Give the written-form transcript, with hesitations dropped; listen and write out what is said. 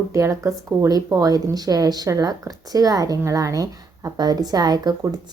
കുട്ടികളൊക്കെ സ്കൂളിൽ പോയതിന് ശേഷമുള്ള കുറച്ച് കാര്യങ്ങളാണ്. അപ്പോൾ അവർ ചായയൊക്കെ കുടിച്ച്.